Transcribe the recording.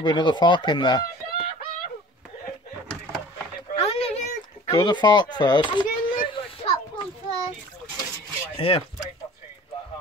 Another fork in there. Do the fork first. I'm doing the top one first. Here.